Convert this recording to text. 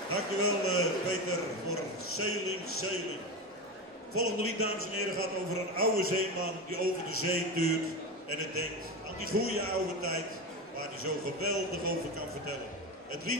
Dankjewel Peter voor Sailing, Sailing. Volgende lied, dames en heren, gaat over een oude zeeman die over de zee tuurt en het denkt aan die goede oude tijd waar hij zo geweldig over kan vertellen. Het lied.